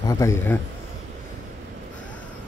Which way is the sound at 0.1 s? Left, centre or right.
Centre.